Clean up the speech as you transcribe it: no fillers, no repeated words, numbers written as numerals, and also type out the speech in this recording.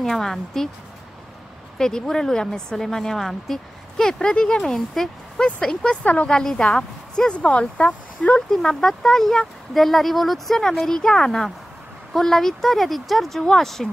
Avanti, vedi, pure lui ha messo le mani avanti, che praticamente in questa località si è svolta l'ultima battaglia della rivoluzione americana con la vittoria di George Washington.